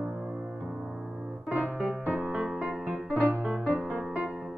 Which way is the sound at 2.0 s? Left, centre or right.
Right.